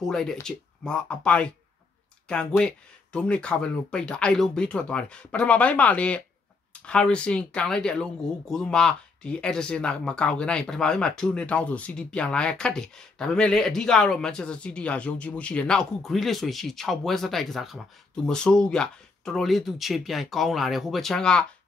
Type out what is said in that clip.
ပို့လိုက်တဲ့အချစ်မအပိုင်းကန်ခွင့်ဒိုမနစ်ခါဗင်လိုပိတ်တာအဲ့လုံးဘေးထွက်သွားတယ်။ပထမပိုင်းမှာလည်း Harrison ကန်လိုက်တဲ့အလုံးကိုဂိုးသမားဒီ Edison ကမကောက်ကနေပထမပိုင်းမှာ2-0တောင်းဆို City ပြန်လာရခက်တယ်။ဒါပေမဲ့လည်းအဓိကကတော့ Manchester City ကယုံကြည်မှုရှိတယ်။နောက်အခု Grealish ဆိုရင်ရှိ6ပွဲစတိုက်ကစားခါမှာ သူမစိုးဘူးဗျ။တော်တော်လေးသူခြေပြန်ကောင်းလာတယ်။ဟိုဘက်ချမ်းက